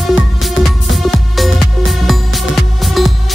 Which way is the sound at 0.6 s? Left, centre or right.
Left.